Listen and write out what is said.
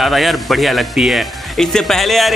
यार बढ़िया लगती है। इससे पहले यार।